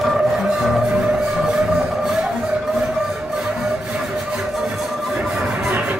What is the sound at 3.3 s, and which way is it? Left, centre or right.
Music, centre.